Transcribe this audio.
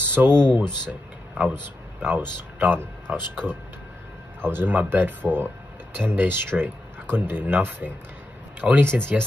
So sick. I was done. I was cooked. I was in my bed for 10 days straight. I couldn't do nothing. Only since yesterday.